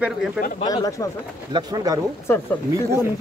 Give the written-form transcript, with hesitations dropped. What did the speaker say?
పేరు ఏం పేరు? లక్ష్మణ్ సార్. లక్ష్మణ్ గారు, సార్ మీకు.